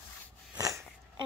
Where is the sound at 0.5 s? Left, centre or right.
Right.